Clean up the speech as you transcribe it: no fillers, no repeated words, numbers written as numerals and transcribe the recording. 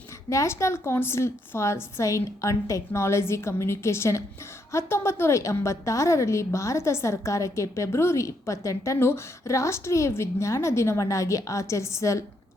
National Council for Science and Technology Communication. 1986ರಲ್ಲಿ Bharat ಸರ್ಕಾರಕ್ಕೆ February 28ನ್ನು ರಾಷ್ಟ್ರೀಯ ವಿಜ್ಞಾನ ದಿನವನ್ನಾಗಿ ಆಚರಿಸಲ್.